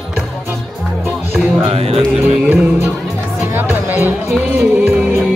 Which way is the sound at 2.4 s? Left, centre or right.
Right.